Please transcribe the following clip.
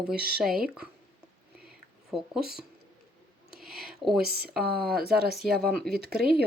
Шейк. Фокус. Ось, зараз я вам відкрию.